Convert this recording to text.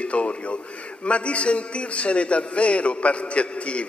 Ma di sentirsene davvero parte attiva.